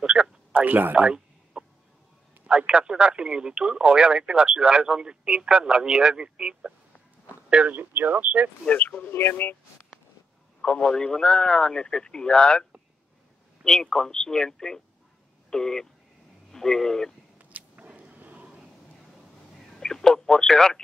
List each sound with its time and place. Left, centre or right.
0.0 s a sound: centre
0.5 s speech: right
1.0 s a sound: centre
2.4 s speech: centre
7.7 s speech: right
8.6 s speech: left
9.1 s speech: left
10.6 s a man's voice: left
13.7 s a man's voice: centre
17.4 s a sound: right
19.8 s speech: centre